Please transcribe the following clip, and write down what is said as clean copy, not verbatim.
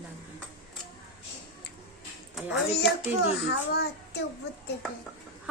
লাগবে, তাই আগে থাকতেই দিয়ে দিচ্ছি। হাওয়া হচ্ছে উপর থেকে।